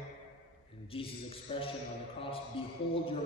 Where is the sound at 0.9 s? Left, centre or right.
Centre.